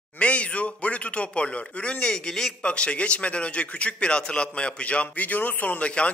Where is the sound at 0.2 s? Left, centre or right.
Left.